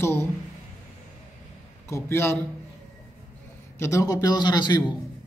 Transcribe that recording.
Todo. Copiar. Ya tengo copiado ese recibo.